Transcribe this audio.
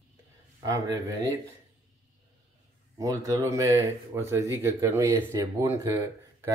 Am revenit. Multă lume o să zică că nu este bun, că